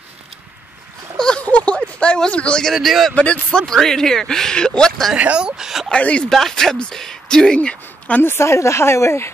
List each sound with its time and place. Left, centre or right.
1.1 s a sound: centre
1.4 s a sound: left
2.7 s speech: centre
3.2 s a man's voice: left
3.6 s speech: centre
5.1 s speech: right
5.9 s speech: centre
6.2 s speech: centre
8.2 s speech: left